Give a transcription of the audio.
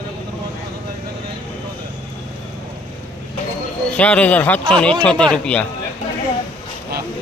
4778 રૂપિયા.